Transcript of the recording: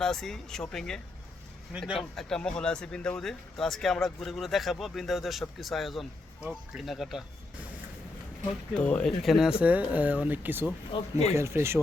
আছি শপিংয়ে, একটা মহল আছে বিনদাউদে। তো আজকে আমরা ঘুরে ঘুরে দেখাবো বিনদাউদের সব কিছু আয়োজন, কেনাকাটা। তো এখানে আছে অনেক কিছু, মুখের ফেস।